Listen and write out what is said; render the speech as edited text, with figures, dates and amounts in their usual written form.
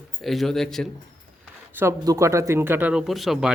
এই যে দেখছেন, সব 2 কাঠা 3 কাঠার ওপর সব বাড়ি।